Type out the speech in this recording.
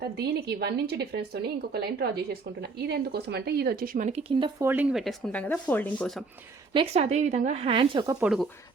దీనికి 1 ఇంచ్ డిఫరెన్స్తోని ఇంకొక line draw చేసేసుకుంటున్నా. ఇది ఎందుకోసం అంటే ఇది వచ్చేసి మనకి కింద ఫోల్డింగ్ పెట్టేసుకుంటాం కదా, ఫోల్డింగ్ కోసం. నెక్స్ట్ అదేవిధంగా హ్యాండ్స్ యొక్క పొడుగు.